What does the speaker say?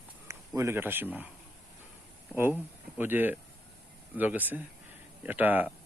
ওই লোক একটা সীমা, ও যে গেছে এটা।